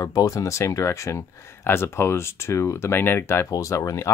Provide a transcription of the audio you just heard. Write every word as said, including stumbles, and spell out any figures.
Are both in the same direction, as opposed to the magnetic dipoles that were in the